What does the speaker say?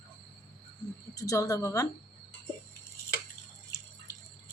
একটু জল দাও বাবান।